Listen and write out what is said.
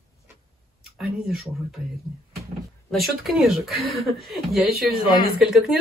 Они дешевые, поверь мне. Насчет книжек. Я еще взяла несколько книжек.